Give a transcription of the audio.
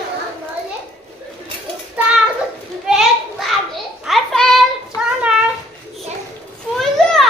Hi friends.